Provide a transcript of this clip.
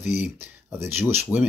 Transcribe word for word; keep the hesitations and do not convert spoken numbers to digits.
The of the Jewish women.